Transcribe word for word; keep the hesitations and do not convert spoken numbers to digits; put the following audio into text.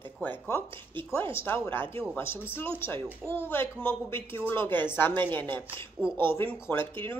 Ko je ko i ko je šta uradio u vašem slučaju. Uvek mogu biti uloge zamenjene u ovim kolektivnim.